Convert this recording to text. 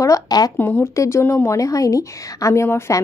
করো, এক মুহূর্তের জন্য মনে হয়নি আমি আমার।